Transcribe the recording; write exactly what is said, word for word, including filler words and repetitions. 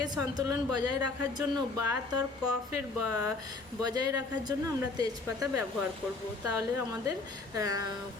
সন্তুলন বজায় রাখার জন্য, বাত আর কফের বজায় রাখার জন্য আমরা তেজপাতা ব্যবহার করব, তাহলে আমাদের।